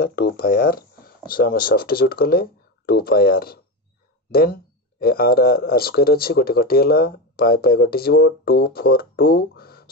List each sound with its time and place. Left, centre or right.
0.0 s speech: left